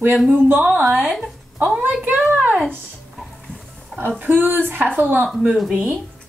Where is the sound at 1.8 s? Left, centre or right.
Right.